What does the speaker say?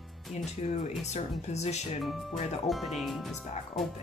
into a certain position where the opening is back open.